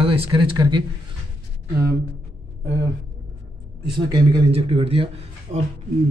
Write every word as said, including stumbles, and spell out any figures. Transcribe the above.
Scratch करके आ, आ, इसमें chemical inject कर दिया। अब।